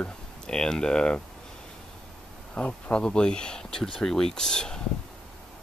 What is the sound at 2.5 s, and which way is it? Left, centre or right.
Speech, left.